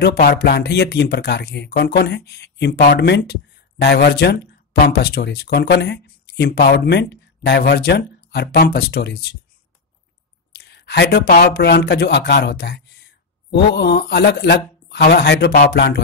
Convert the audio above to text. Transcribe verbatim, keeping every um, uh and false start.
Hydro power plant है ये तीन प्रकार के हैं। कौन कौन है? Impoundment, diversion, pump storage. कौन कौन है? इम्पाउंडमेंट, डाइवर्जन और pump storage. Hydro power plant का जो आकार होता है वो अलग अलग hydro power plant.